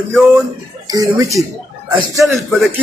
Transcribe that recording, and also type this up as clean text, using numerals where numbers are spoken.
مليون كيلو متر. السنة الفلكية.